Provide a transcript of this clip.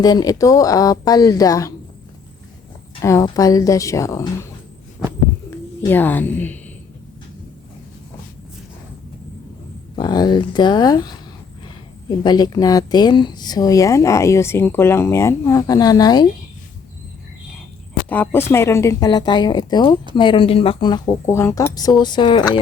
Then ito, palda. Palda siya. Oh. Yan. Palda. Ibalik natin. So, yan. Aayusin ko lang yan, mga kananay. Tapos, mayroon din pala tayo ito. Mayroon din ba akong nakukuhang cup saucer. Ayan.